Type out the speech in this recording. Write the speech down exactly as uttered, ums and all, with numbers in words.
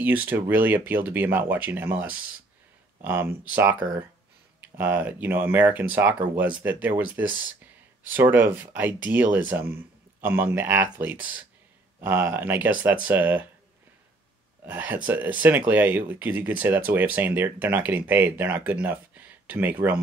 Used to really appeal to me about watching M L S um, soccer, uh, you know, American soccer, was that there was this sort of idealism among the athletes. Uh, and I guess that's a, it's a, cynically, I, you could say that's a way of saying they're, they're not getting paid. They're not good enough to make real